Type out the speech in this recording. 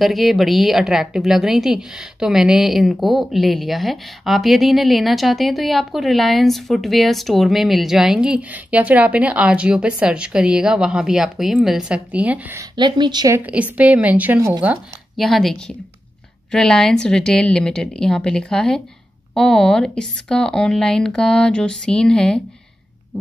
ये बड़ी अट्रैक्टिव लग रही थी तो मैंने इनको ले लिया है। आप यदि इन्हें लेना चाहते हैं तो ये आपको रिलायंस फुटवेयर स्टोर में मिल जाएंगी, या फिर आप इन्हें आजियो पे सर्च करिएगा, वहाँ भी आपको ये मिल सकती हैं। Let me check, इस पे मेंशन होगा, यहाँ देखिए रिलायंस रिटेल लिमिटेड यहाँ पे लिखा है। और इसका ऑनलाइन का जो सीन है।